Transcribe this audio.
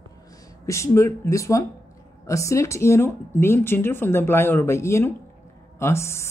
Question number this one. Select ENO, name, gender from the employee order by ENO.